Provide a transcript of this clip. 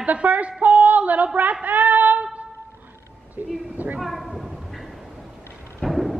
The first pole, little breath out. 1, 2, 3.